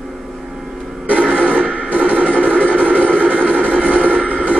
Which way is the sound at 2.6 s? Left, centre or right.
Right.